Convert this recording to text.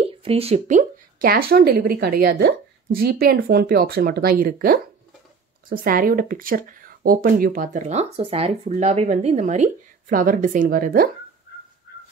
Free shipping, cash on delivery கிடையாது. GPay and PhonePe option மட்டும் தான் இருக்குது. ஸோ சாரியோட picture open view பார்த்துடலாம். ஸோ சாரீ ஃபுல்லாகவே வந்து இந்த மாதிரி ஃப்ளவர் டிசைன் வருது.